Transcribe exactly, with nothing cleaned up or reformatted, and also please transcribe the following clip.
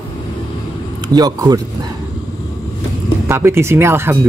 Yogurt. Tapi di sini alhamdulillah.